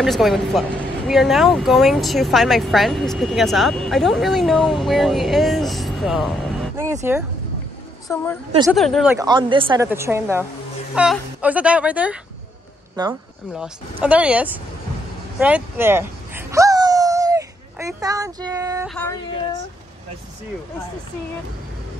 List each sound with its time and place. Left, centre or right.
0.0 s speech: centre
8.1 s speech: centre
13.0 s speech: centre
14.0 s speech: centre
15.3 s a sound: centre